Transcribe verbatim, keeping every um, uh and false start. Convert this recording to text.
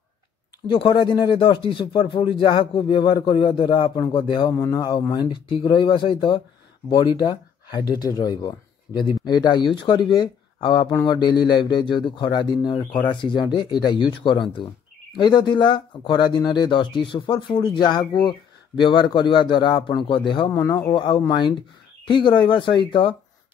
ଯେଉଁ ଖରା ଦିନରେ ଦଶଟି ସୁପର ଫୁଡ଼୍ ଯାହାକୁ ବ୍ୟବହାର କରିବା ଦ୍ୱାରା ଆପଣଙ୍କ ଦେହ, ମନ ଆଉ ମାଇଣ୍ଡ ଠିକ୍ ରହିବା ସହିତ ବଡ଼ିଟା ହାଇଡ୍ରେଟେଡ଼ ରହିବ। ଯଦି ଏଇଟା ୟୁଜ୍ କରିବେ ଆଉ ଆପଣଙ୍କ ଡେଲି ଲାଇଫ୍ରେ ଯଦି ଖରା ଦିନ, ଖରା ସିଜନରେ ଏଇଟା ୟୁଜ୍ କରନ୍ତୁ। ଏଇ ତ ଥିଲା ଖରା ଦିନରେ ଦଶଟି ସୁପର ଫୁଡ଼୍ ଯାହାକୁ ବ୍ୟବହାର କରିବା ଦ୍ୱାରା ଆପଣଙ୍କ ଦେହ, ମନ ଓ ଆଉ ମାଇଣ୍ଡ ଠିକ୍ ରହିବା ସହିତ।